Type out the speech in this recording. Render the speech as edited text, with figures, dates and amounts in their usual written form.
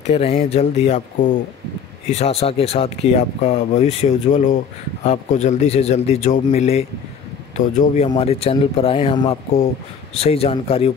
रहें। जल्द ही आपको इस आशा के साथ कि आपका भविष्य उज्जवल हो, आपको जल्दी से जल्दी जॉब मिले। तो जो भी हमारे चैनल पर आए, हम आपको सही जानकारी।